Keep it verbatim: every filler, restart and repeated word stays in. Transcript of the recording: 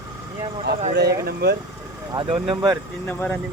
हा पुढे एक नंबर, हा दोन नंबर, तीन नंबर आणि.